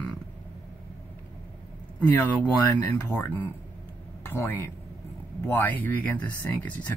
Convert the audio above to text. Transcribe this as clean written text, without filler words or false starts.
You know, the one important point why he began to sink is he took